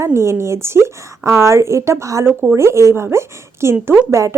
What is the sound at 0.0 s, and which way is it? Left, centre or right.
A woman's voice, right.